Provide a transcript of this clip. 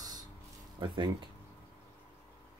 I think.